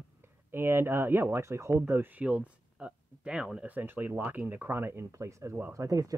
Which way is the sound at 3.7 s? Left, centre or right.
Right.